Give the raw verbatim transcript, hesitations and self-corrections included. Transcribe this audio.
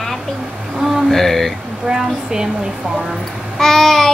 Um, Hey. Brown Family Farm. Hey.